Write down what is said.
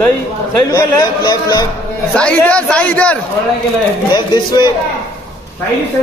Sai, look left, left, left. Sai इधर, साई इधर। Left this way.